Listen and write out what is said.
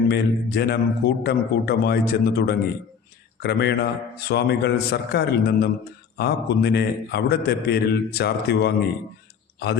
മേൽ ജനം കൂട്ടം കൂട്ടമായി ചെന്നു തുടങ്ങി. ക്രമേണ സ്വാമികൾ സർക്കാരിൽ നിന്നും ആ കുന്നിനെ അവിടത്തെ പേരിൽ ചാർത്തി വാങ്ങി.